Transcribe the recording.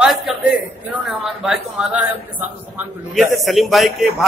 कर दे, इन्होंने हमारे भाई को मारा है, उनके साथ सामान को लूटा। ये थे सलीम भाई के।